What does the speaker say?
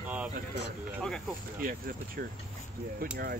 You don't do that. Okay, cool. Yeah, because that puts your putting your eyes.